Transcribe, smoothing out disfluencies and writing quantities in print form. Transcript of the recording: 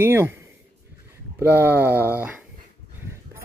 Pra